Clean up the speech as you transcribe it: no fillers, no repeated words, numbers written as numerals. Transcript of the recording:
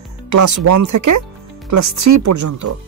Class 1 থেকে class 3 পর্যন্ত।